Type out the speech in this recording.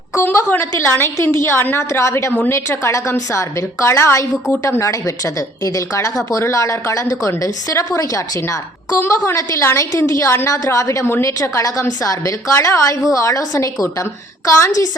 கும்பகோணத்தில் அனைத்திந்திய அண்ணா திராவிட முன்னேற்றக் கழகம் சார்பில் கள ஆய்வுக் கூட்டம் நடைபெற்றது. இதில் கழக பொருளாளர் கலந்து கொண்டு சிறப்புரையாற்றினார். கும்பகோணத்தில் அனைத்திந்திய அண்ணா திராவிட முன்னேற்றக் கழகம் சார்பில் கள ஆய்வு ஆலோசனைக் கூட்டம் காஞ்சி.